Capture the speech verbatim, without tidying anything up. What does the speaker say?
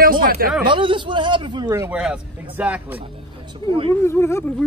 None of this would have happened if we were in a warehouse. Exactly. None of this would have happened if we